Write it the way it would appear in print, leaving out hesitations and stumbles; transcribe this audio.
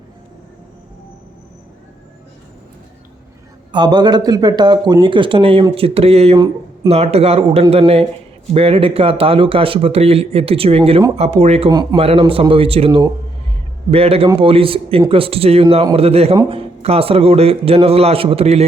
അപകടത്തിൽപ്പെട്ട കുഞ്ഞികൃഷ്ണനെയും ചിത്രയെയും നാട്ടുകാർ ഉടൻ തന്നെ ബേഡടുക്ക താലൂക്ക് ആശുപത്രിയിൽ എത്തിച്ചുവെങ്കിലും അപ്പോഴേക്കും മരണം സംഭവിച്ചിരുന്നു. ബേഡകം പോലീസ് ഇൻക്വസ്റ്റ് ചെയ്യുന്ന മൃതദേഹം കാസർഗോഡ് ജനറൽ ആശുപത്രിയിലേക്ക്.